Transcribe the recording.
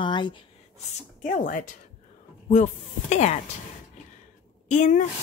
My skillet will fit in.